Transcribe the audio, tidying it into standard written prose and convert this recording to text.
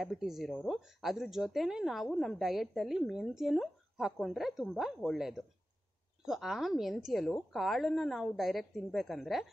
Diabetes ಇರೋರು ಅದ್ರ ಜೊತೆನೇ ನಾವು ನಮ್ಮ ಡಯೆಟ್ಟಲ್ಲಿ ಮೆಂತ್ಯನೂ ಹಾಕ್ಕೊಂಡ್ರೆ ತುಂಬ ಒಳ್ಳೆಯದು. ಸೊ ಆ ಮೆಂತ್ಯಲು ಕಾಳನ್ನು ನಾವು ಡೈರೆಕ್ಟ್ ತಿನ್ನಬೇಕಂದ್ರೆ.